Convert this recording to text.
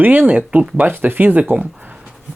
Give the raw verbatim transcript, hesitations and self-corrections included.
Тут, бачите, фізиком.